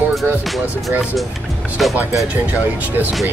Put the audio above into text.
More aggressive, less aggressive, stuff like that, change how each disc reacts.